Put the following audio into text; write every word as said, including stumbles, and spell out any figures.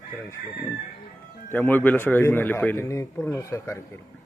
त्र्याऐंशी लोक. त्यामुळे बिलं सगळे मिळाले पहिले. त्यांनी पूर्ण सहकार्य केलं.